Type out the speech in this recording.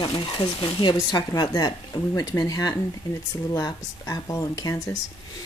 Got my husband, he was talking about that. We went to Manhattan, and it's a little apple in Kansas.